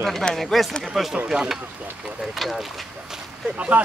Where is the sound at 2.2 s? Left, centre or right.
Centre.